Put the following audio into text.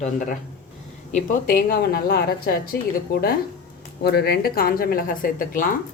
வந்துடுறேன். இப்போது தேங்காவை நல்லா அரைச்சாச்சு. இது கூட ஒரு 2 காஞ்ச மிளகாய் சேர்த்துக்கலாம்.